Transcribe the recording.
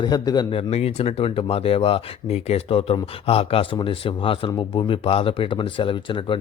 సరిహద్దుగా నిర్ణయించినటువంటి మా దేవ నీకే స్తోత్రం. ఆకాశముని సింహాసనము, భూమి పాదపీఠమని సెలవిచ్చినటువంటి.